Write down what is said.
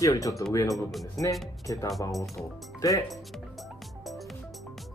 よりちょっと上の部分ですね、毛束を取って。